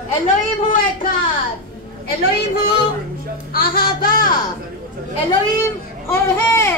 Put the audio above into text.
אלוהים הוא אחד, אלוהים הוא אהבה, אלוהים אוהב.